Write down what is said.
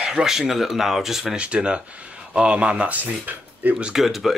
Rushing a little now, I've just finished dinner. Oh man, that sleep. It was good, but